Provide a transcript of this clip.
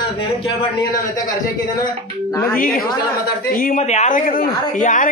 ಏನು ಕೇಳ್ಬೇಡ ನೀ ನನ್ನ ಅರ್ಜಿ ಹಾಕಿದೇನ? ಈಗ ಮತ್ತೆ ಯಾರು ಹಾಕಿದ? ಯಾರು?